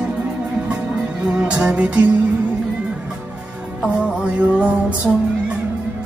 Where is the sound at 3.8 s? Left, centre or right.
Centre.